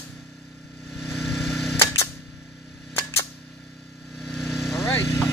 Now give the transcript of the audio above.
All right.